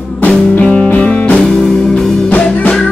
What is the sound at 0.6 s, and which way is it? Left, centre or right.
Music, left.